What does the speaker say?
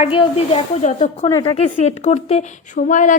আগে অবধি দেখো, যতক্ষণ এটাকে সেট করতে সময় লাগে।